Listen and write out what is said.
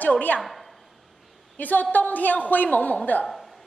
就亮。你说冬天灰蒙蒙的。